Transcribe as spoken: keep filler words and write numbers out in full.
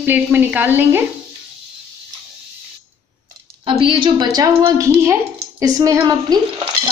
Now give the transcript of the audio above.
Plate में निकाल लेंगे। अब ये जो बचा हुआ घी है इसमें हम अपनी।